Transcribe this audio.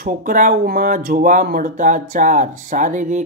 છોકરાઓમાં જોવા મળતા ચાર શારીરિક.